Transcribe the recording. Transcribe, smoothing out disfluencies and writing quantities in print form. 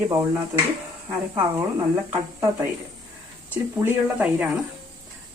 ഈ ബൗളിനകത്തൊരു അരഭാഗോളം നല്ല കട്ട തൈര്, ഇച്ചിരി പുളിയുള്ള തൈരാണ്.